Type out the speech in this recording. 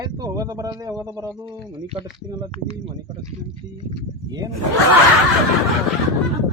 ಆಯ್ತು, ಹೋಗೋದು ಬರೋದೇ, ಹೋಗೋದು ಬರೋದು. ಮನೆ ಕಟ್ಟಿಸ್ತೀನಲ್ಲತ್ತೀವಿ, ಮನೆ ಕಟ್ಟಿಸ್ತೀನಿ ಅಂತಿ ಏನು?